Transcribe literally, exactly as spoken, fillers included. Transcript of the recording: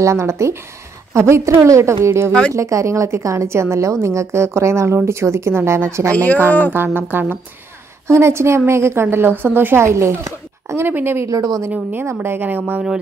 എല്ലാം നടത്തി. അപ്പോൾ ഇത്രയേ ഉള്ളൂ കേട്ടോ വീഡിയോ. വീട്ടിലെ കാര്യങ്ങളൊക്കെ കാണിച്ചു തന്നല്ലോ. നിങ്ങൾക്ക് കുറേ നാളുകൊണ്ട് ചോദിക്കുന്നുണ്ടായിരുന്നു അച്ഛനും അമ്മയും കാണണം കാണണം കാണണം. അങ്ങനെ അച്ഛനെയും അമ്മയൊക്കെ കണ്ടല്ലോ, സന്തോഷമായില്ലേ? അങ്ങനെ പിന്നെ വീട്ടിലോട്ട് പോകുന്നതിന് മുന്നേ നമ്മുടെ കനകമ്മാവിനെ.